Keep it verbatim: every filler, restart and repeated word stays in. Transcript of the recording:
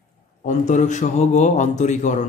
অন্তরক সহগ ও অন্তরীকরণ।